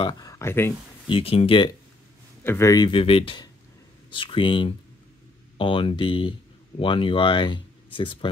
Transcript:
I think you can get a very vivid screen on the One UI 6.